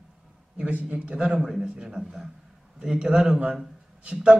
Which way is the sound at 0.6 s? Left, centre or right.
Right.